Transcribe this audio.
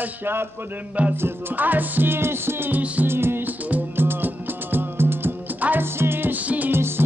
Chak kote m pase son Alsiyis, siyis, siyis. Oh manman. Alsiyis, siyis.